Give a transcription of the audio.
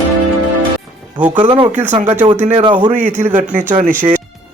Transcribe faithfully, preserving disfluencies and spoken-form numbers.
भोकरदन वकील संघाच्या वतीने राहुरी येथील घटनेचा निषेध.